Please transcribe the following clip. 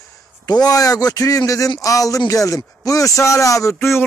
Doğaya götüreyim dedim, aldım geldim. Buyur Salih abi, duygu.